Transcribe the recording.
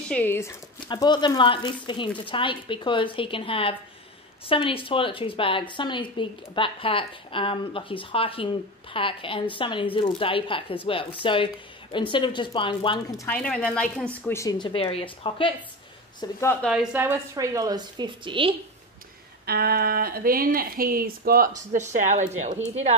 Tissues. I bought them like this for him to take because he can have some in his toiletries bag, some in his big backpack, like his hiking pack, and some in his little daypack as well. So instead of just buying one container, and then they can squish into various pockets. So we got those. They were $3.50. Then he's got the shower gel. He did